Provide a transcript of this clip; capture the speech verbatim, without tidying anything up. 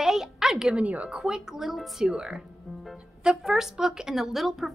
Today, I'm giving you a quick little tour. The first book in the Little